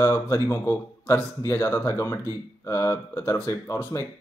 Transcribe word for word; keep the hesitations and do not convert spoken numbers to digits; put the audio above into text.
गरीबों को कर्ज दिया जाता था गवर्नमेंट की तरफ से और उसमें।